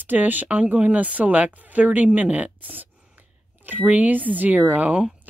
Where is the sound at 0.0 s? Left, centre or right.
Right.